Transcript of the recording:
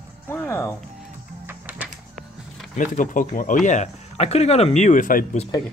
Wow. Mythical Pokemon. Oh yeah, I could have got a Mew if I was paying.